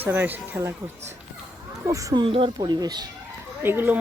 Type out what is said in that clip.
বাচ্চারা এসে খেলা করছে, খুব সুন্দর পরিবেশ এগুলো।